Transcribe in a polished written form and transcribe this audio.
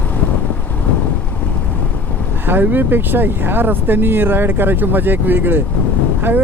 हायवेपेक्षा ह्या रस्त्यानी राईड करायची मजा एक वेगळी. हायवे.